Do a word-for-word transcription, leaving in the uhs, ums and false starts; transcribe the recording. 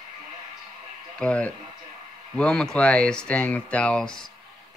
But Will McClay is staying with Dallas.